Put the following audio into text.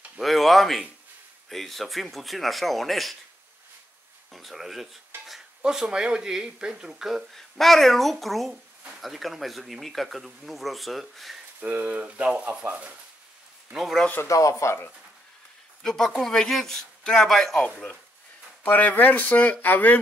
Băi, oameni, ei, să fim puțin așa onești. Înțelegeți? O să mai iau de ei pentru că mare lucru, adică nu mai zic nimic, că nu vreau să dau afară. Nu vreau să dau afară. După cum vedeți, treaba e oblă. Pe reversă avem.